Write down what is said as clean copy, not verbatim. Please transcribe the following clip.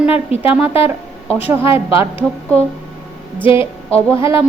পিতামাতার অসহায় বার্ধক্য যে অবহেলা।